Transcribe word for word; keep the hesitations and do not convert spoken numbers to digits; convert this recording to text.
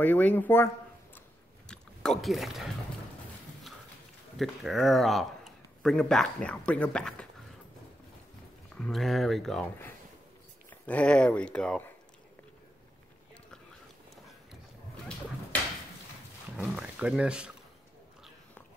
What are you waiting for? Go get it. Good girl. Bring her back now. Bring her back. There we go. There we go. Oh my goodness.